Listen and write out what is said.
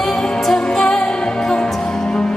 Éternel.